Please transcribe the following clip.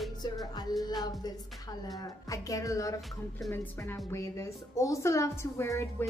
I love this color. I get a lot of compliments when I wear this. Also love to wear it with